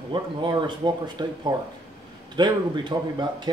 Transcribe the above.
Welcome to R.S. Walker State Park. Today we're going to be talking about